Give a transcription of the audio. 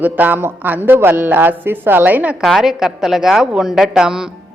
తాము. అందువల్ల సిసలైన కార్యకర్తలుగా ఉండటం.